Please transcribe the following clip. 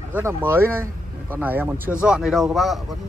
Rất là mới đấy. Con này em còn chưa dọn này đâu các bác ạ, vẫn.